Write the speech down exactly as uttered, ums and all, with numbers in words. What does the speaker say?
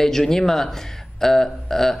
Među njima uh, uh,